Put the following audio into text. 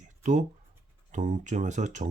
또 동점에서.